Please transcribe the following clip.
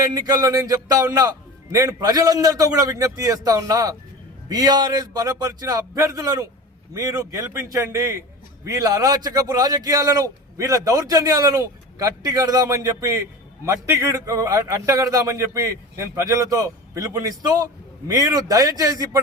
ఎన్నికల్లో నేను చెప్తా ఉన్నా, నేను ప్రజలందరితో కూడా విజ్ఞప్తి చేస్తా ఉన్నా, బీఆర్ఎస్ బలపరిచిన అభ్యర్థులను మీరు గెలిపించండి. వీళ్ళ అరాచకపు రాజకీయాలను, వీళ్ళ దౌర్జన్యాలను కట్టిగడదామని చెప్పి, మట్టి అడ్డగడదామని చెప్పి నేను ప్రజలతో పిలుపునిస్తూ, మీరు దయచేసి.